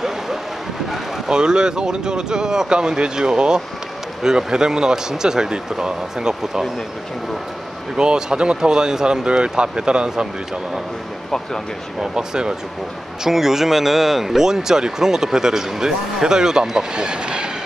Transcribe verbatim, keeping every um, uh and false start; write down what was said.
어, 여기로 해서 오른쪽으로 쭉 가면 되지요. 여기가 배달 문화가 진짜 잘 돼 있더라, 생각보다. 있네, 그 캥거루. 이거 자전거 타고 다니는 사람들 다 배달하는 사람들이잖아. 어, 박스 한 개씩. 어, 박스 해가지고. 중국 요즘에는 오 원짜리 그런 것도 배달해준대. 배달료도 안 받고.